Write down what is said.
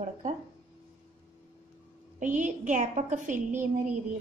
കൊടുക്കുക. അപ്പോൾ ഈ ഗ്യാപ്പൊക്കെ ഫില്ല് ചെയ്യുന്ന രീതിയിൽ.